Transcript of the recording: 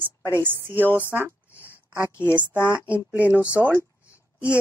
Es preciosa. Aquí está en pleno sol y